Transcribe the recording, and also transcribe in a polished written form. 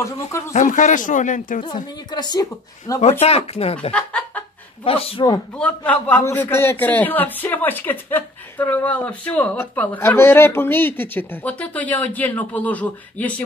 Ну, кажу, Там зачем? Хорошо, гляньте оце. Да, мені красиво. На Отак надо. А що? Блатна бабушка Будете як реп. Сиділа в семечки торгувала, все, отпало. А ви реп умієте читати? Вот это я отдельно положу, если.